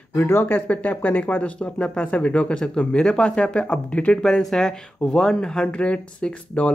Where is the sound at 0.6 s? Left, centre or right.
Left.